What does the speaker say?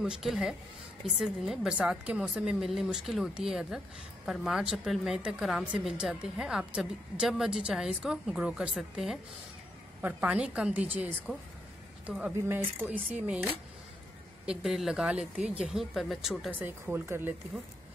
मुश्किल है इस दिन में, बरसात के मौसम में मिलनी मुश्किल होती है अदरक, पर मार्च अप्रैल मई तक आराम से मिल जाती है। आप जब मर्जी चाहे इसको ग्रो कर सकते हैं और पानी कम दीजिए इसको। तो अभी मैं इसको इसी में ही एक ब्रेड लगा लेती हूँ। यहीं पर मैं छोटा सा एक होल कर लेती हूँ।